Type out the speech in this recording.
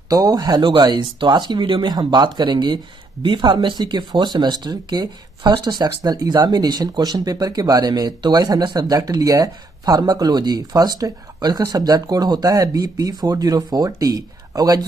तो hello guys, तो आज की वीडियो में हम बात करेंगे बी फार्मेसी के फोर्थ सेमेस्टर के first sectional examination question paper के बारे में। तो गाइस हमने सब्जेक्ट लिया है फार्माकोलॉजी फर्स्ट और इसका सब्जेक्ट कोड होता है BP404T। और गाइस।